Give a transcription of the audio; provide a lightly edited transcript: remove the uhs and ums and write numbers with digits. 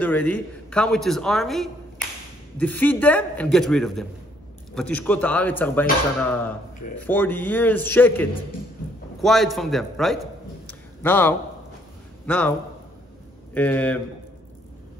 Already, come with his army, defeat them and get rid of them. ותשקוט הארץ 40 שנה. 40 years, שקט. Quiet from them, right? Now,